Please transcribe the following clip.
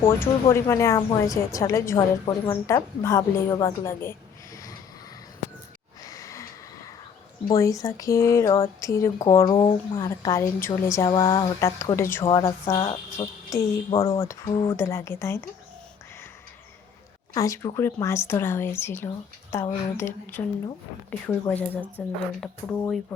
প্রচুর পরিমাণে আম হয়েছে, তাহলে ঝড়ের পরিমাণটা ভাবলেই অবাক লাগে। বৈশাখের অস্থির গরম আর কারেন্ট চলে যাওয়া, হঠাৎ করে ঝড় আসা, সত্যি বড় অদ্ভুত লাগে, তাই না? আজ পুকুরে মাছ ধরা হয়েছিল, তাও রোদের জন্য কিছুই বোঝা যাচ্ছে না, জলটা পুরোই।